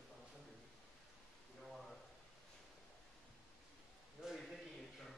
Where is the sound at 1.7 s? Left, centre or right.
Centre.